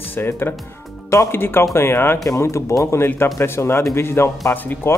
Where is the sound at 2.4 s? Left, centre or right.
Left.